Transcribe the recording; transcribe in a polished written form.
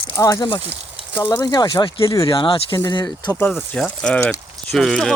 Ağaçtan bak dallardan yavaş yavaş geliyor yani ağaç kendini topladıkça. Evet. Şöyle.